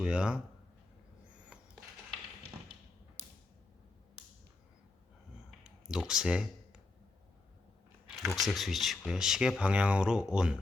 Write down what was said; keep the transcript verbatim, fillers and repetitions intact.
고요. 녹색, 녹색 스위치고요. 시계 방향으로 on.